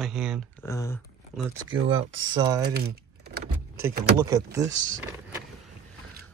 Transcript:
My hand. Let's go outside and take a look at this.